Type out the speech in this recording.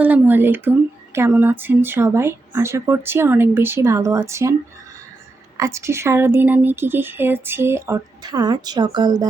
আসসালামু আলাইকুম, কেমন আছেন সবাই? আশা করছি অনেক বেশি ভালো আছেন। আজকে সারাদিন আমি কী কী খেয়েছি, অর্থাৎ সকালবেলা।